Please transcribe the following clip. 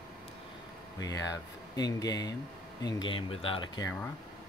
We have in-game, in-game without a camera.